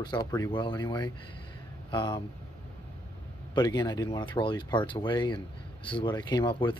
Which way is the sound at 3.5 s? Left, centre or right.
Centre.